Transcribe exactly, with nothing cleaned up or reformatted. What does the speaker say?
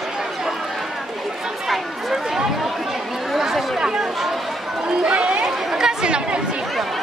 A kaj se nam po ciklama?